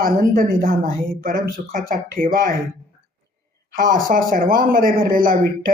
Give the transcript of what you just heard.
आनंद निधान आहे, परमसुखाचा ठेवा आहे. हा असा सर्वांमध्ये भरलेला विठ्ठल.